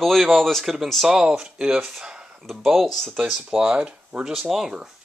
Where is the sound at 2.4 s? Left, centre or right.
Centre.